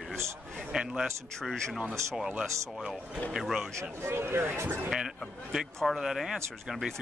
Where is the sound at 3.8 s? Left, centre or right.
Right.